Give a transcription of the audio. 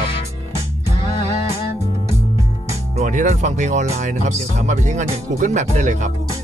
ระหว่างที่ท่านฟังเพลงออนไลน์นะครับยังสามารถไปใช้งานอย่าง Google Map ได้เลยครับ